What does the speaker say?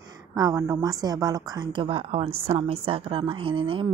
Awan rok masa balok kha hinkhe ba awan swnamwi chagrana hinwi.